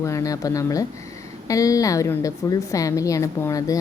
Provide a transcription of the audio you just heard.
പോവുകയാണ്. അപ്പോൾ നമ്മൾ എല്ലാവരും ഉണ്ട്, ഫുൾ ഫാമിലിയാണ് പോണത്.